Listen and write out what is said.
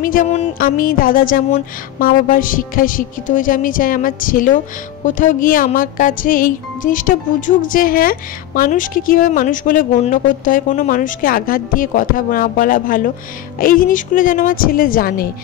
আমি দাদা যেমন মা বাবার শিক্ষায় শিক্ষিত হয়েছে, আমি চাই আমার ছেলেও কোথাও গিয়ে আমার কাছে এই জিনিসটা বুঝুক যে হ্যাঁ, মানুষকে কীভাবে মানুষ বলে গণ্য করতে হয়, কোনো মানুষকে আঘাত দিয়ে কথা না বলা ভালো, এই জিনিসগুলো যেন আমার ছেলে জানে।